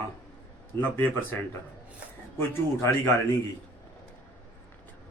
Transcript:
90%، کوئی جھوٹ والی گل نہیں گی۔